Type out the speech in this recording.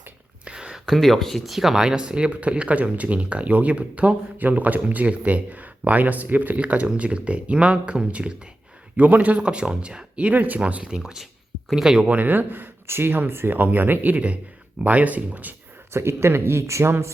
근데 역시 t가 마이너스 1부터 1까지 움직이니까 여기부터 이 정도까지 움직일 때, 마이너스 1부터 1까지 움직일 때, 이만큼 움직일 때 요번에 최소값이 언제야? 1을 집어넣었을 때인 거지. 그러니까 요번에는 g 함수의 엄연은 1이래. 마이너스 1인 거지. 그래서 이때는 이 g 함수.